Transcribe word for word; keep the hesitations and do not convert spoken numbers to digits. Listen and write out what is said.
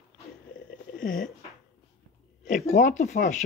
É, é quatro faixas.